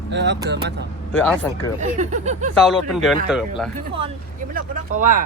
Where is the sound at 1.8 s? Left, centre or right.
Right.